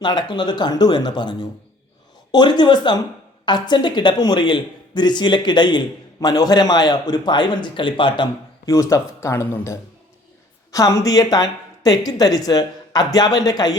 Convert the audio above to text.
നടക്കുന്നത് കണ്ടു എന്ന് പറഞ്ഞു. ഒരു ദിവസം അച്ഛന്റെ കിടപ്പുമുറിയിൽ തിരശ്ശീലക്കിടയിൽ മനോഹരമായ ഒരു പായ്വഞ്ചി കളിപ്പാട്ടം യൂസഫ് കാണുന്നുണ്ട്. ഹംദിയെ താൻ തെറ്റിദ്ധരിച്ച് അധ്യാപകന്റെ കയ്യിൽ